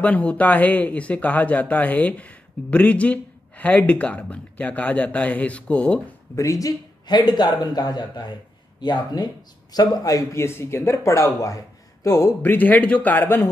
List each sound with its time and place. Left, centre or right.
0.0 s speech: centre
6.3 s speech: left
7.1 s speech: left
10.4 s speech: left
12.4 s a man's voice: left